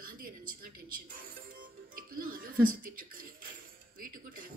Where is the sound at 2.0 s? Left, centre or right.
Right.